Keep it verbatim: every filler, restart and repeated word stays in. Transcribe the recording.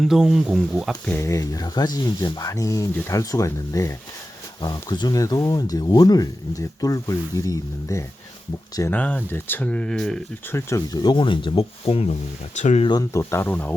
전동 공구 앞에 여러 가지 이제 많이 이제 달 수가 있는데, 어, 그 중에도 이제 원을 이제 뚫을 일이 있는데, 목재나 이제 철, 철쪽이죠. 요거는 이제 목공용입니다. 철은 또 따로 나오고.